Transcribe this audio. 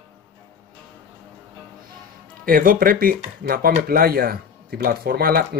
Εδώ πρέπει να πάμε πλάγια την πλατφόρμα, αλλά